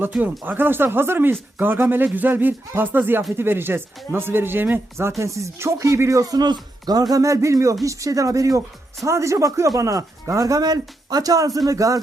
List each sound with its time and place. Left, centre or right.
0.2 s speech: right
5.2 s speech: right